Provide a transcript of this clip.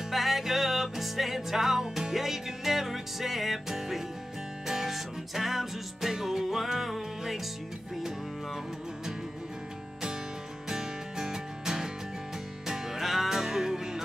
Back up and stand tall. Yeah, you can never accept defeat. Sometimes this big old world makes you feel alone. But I'm moving.